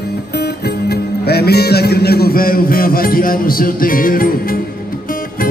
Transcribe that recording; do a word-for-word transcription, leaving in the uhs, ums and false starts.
Permita que o nego velho venha vadiar no seu terreiro.